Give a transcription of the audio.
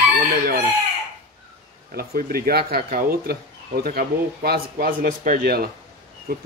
Uma melhora. Ela foi brigar com a outra acabou quase nós perde ela. Foi.